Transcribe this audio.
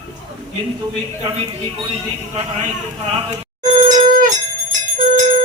কিন্তু ভিক্ষা ভিক্ষি করি দিন কাটাই তো তাহাতে।